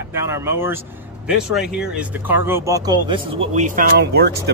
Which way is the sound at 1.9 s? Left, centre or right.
Centre.